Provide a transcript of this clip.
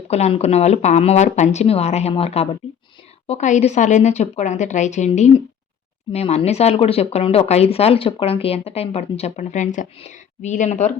చెప్పుకోవాలనుకున్న వాళ్ళు అమ్మవారు పంచమి వారాహి అమ్మవారు కాబట్టి ఒక 5 సార్లు అయినా చెప్పుకోవడానికి ట్రై చేయండి. మేము అన్నిసార్లు కూడా చెప్పుకోవాలంటే ఒక 5 సార్లు చెప్పుకోవడానికి ఎంత టైం పడుతుంది చెప్పండి ఫ్రెండ్స్. వీలైనంత వరకు.